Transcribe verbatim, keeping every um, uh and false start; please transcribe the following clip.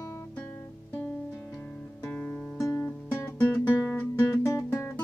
(no speech)